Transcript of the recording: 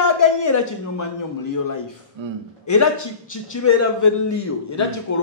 Aganye era kinyuma nnyo mu real life, era kibeera very real, era kikola.